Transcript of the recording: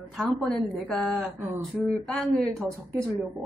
다음번에는 내가 줄 빵을 더 적게 주려고.